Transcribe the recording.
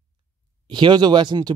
Here's a lesson to